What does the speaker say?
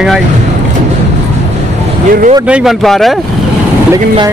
महंगाई, ये रोड नहीं बन पा रहा है लेकिन।